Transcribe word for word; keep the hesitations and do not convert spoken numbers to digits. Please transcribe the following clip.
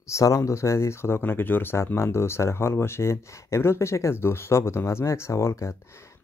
سلام دوستای عزیز، خدا کنه که جور صحتمند و سر حال باشین. امروز پیش یک از دوستا بودم، از من یک سوال کرد.